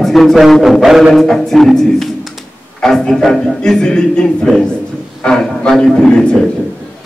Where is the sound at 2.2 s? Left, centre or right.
Centre.